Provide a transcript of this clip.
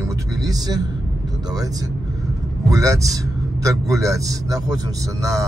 В Тбилиси, то давайте гулять так гулять. Находимся на